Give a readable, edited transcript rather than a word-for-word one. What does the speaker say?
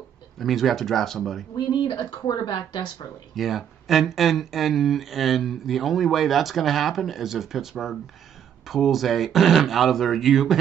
That means we have to draft somebody. We need a quarterback desperately. Yeah. And the only way that's going to happen is if Pittsburgh pulls a out of their U.